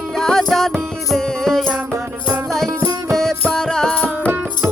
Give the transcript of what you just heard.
জানি রে আমার গলায় দিবে পারা।